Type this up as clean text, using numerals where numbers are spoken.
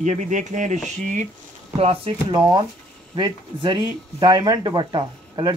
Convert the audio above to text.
ये भी देख लें, Rashid classic lawn with zari diamond dupatta, colour.